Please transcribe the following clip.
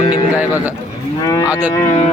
गाय बघा, आदत.